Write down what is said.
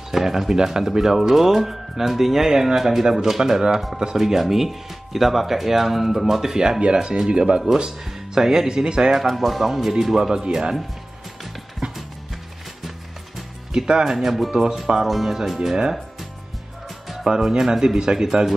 Saya akan pindahkan terlebih dahulu. Nantinya yang akan kita butuhkan adalah kertas origami. Kita pakai yang bermotif ya, biar hasilnya juga bagus. Saya di sini saya akan potong menjadi dua bagian. Kita hanya butuh separuhnya saja. Separuhnya nanti bisa kita